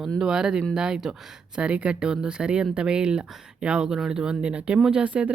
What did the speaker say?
ಒಂದು ವಾರದಿಂದ ಆಯಿತು ಸರಿ ಕಟ್ಟು, ಒಂದು ಸರಿ ಅಂತವೇ ಇಲ್ಲ. ಯಾವಾಗ ನೋಡಿದ್ರು ಒಂದಿನ ಕೆಮ್ಮು ಜಾಸ್ತಿ ಆದರೆ.